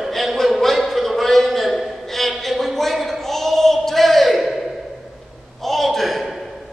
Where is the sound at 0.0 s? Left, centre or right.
Centre.